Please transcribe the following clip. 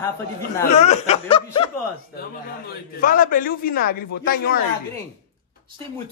Garrafa de vinagre, também o bicho gosta. Dama da noite. Fala pra ele o vinagre, vô, tá em ordem? Vinagre, hein? Você tem muito.